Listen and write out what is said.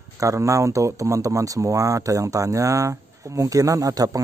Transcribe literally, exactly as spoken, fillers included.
Karena untuk teman-teman semua ada yang tanya, kemungkinan ada